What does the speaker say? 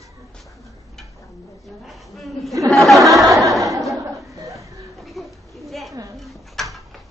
이제.